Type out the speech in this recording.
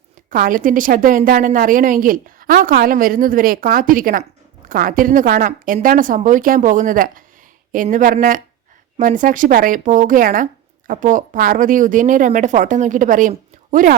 കാലത്തിന്റെ ശബ്ദം എന്താണെന്ന് അറിയണമെങ്കിൽ ആ കാലം വരുന്നതുവരെ കാത്തിരിക്കണം. കാത്തിരുന്ന് കാണാം എന്താണ് സംഭവിക്കാൻ പോകുന്നത് എന്ന് പറഞ്ഞ് മനസാക്ഷി പോവുകയാണ്. അപ്പോൾ പാർവതി ഉദയനൂരമ്മയുടെ ഫോട്ടോ നോക്കിയിട്ട് പറയും, ഒരു